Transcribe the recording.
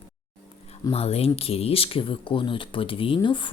Маленькі ріжки виконують подвійну